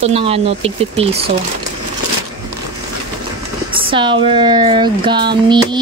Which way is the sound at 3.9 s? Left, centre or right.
Centre.